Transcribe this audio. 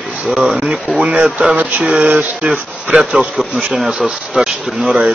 За никого не е тайна, че сте в приятелски отношения с старши треньора.